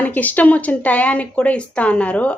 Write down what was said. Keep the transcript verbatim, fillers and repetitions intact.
మనకి ఇష్టం వచ్చిన టయానికి కూడా ఇస్తా అన్నారు.